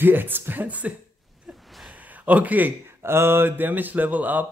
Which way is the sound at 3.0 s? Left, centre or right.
Right.